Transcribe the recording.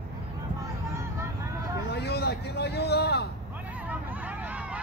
¿Quién lo ayuda? ¿Quién lo ayuda?